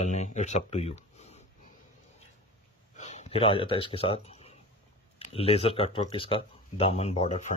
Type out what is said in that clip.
लें, it's up to you. फिर आ जाता है इसके साथ laser cut work, इसका दामन बॉर्डर फ्रंट।